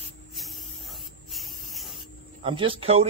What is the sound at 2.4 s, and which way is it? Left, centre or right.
Speech, centre.